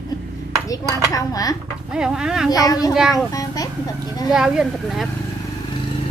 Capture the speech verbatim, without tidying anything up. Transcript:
Vậy con ăn không hả? Mấy ông ăn ăn không, ăn rau. Ăn tép thịt gì đó. Rau với ăn thịt nạc.